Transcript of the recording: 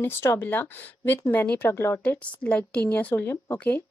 Strobila with many proglottids like Taenia solium, okay.